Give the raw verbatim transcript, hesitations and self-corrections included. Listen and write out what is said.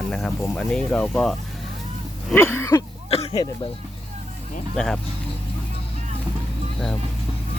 นะครับผมอันนี้เราก็ เฮ็ดให้เบิ่ง นะครับ นะครับ